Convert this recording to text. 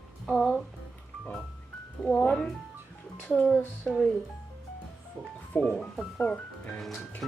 Up. Up. 1, 2, 3, 4. 4. And can